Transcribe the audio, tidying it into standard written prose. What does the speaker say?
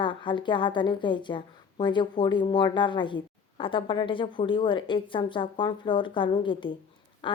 हलक्या हाताने घ्यायच्या, म्हणजे फोडी मोडणार नाहीत. आता बटाट्याच्या फोडीवर 1 चमचा कॉर्नफ्लॉवर घालून घेते.